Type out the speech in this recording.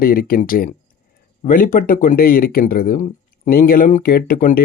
இருக்கின்றேன். வெளிப்பட்டு கொண்டே இருக்கின்றது. நீங்களும் கேட்டுக்கொண்டே.